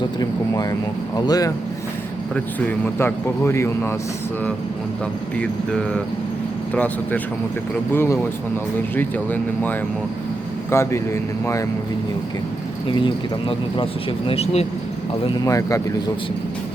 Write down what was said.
Затримку маємо, але працюємо. Так, по горі у нас вон там під трасу теж хомути пробили, ось вона лежить, але не маємо кабелю і не маємо вінілки. Ну, вінілки там на одну трасу ще знайшли, але немає кабелю зовсім.